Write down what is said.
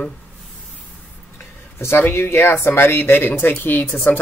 For some of you, yeah, somebody, they didn't take heed to some